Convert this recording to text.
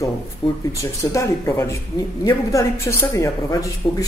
W pulpicie chce dalej prowadzić, nie mógł dalej przedstawienia prowadzić publicznego.